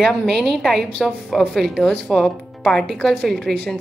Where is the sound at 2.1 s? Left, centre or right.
Centre.